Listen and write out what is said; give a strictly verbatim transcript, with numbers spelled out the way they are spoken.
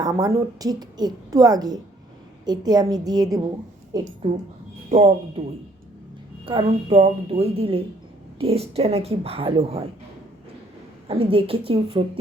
নামানোর ঠিক একটু আগে এতে আমি দিয়ে দেব একটু টক দই, কারণ টক দই দিলে টেস্টটা নাকি ভালো হয়। আমি দেখেছি সত্যি।